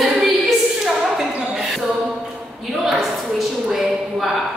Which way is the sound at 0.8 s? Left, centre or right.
Centre.